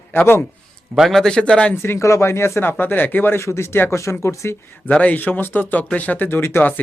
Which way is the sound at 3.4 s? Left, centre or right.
Left.